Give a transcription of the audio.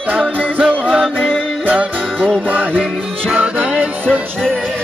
So a Meta, wo man hinschaut, ist so schön.